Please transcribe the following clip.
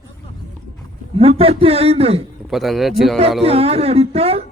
35. 35 அடிச்சிருக்காங்க 4 36 அடித்தால்.